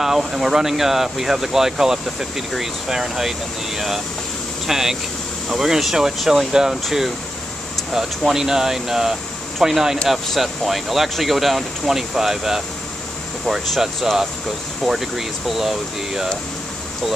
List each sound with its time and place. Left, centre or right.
0.0 s speech: centre
14.9 s speech: centre